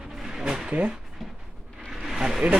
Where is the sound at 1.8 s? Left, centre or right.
Centre.